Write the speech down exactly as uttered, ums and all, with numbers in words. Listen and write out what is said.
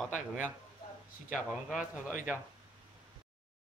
Tại của em. Xin chào, cảm ơn các bác theo dõi video.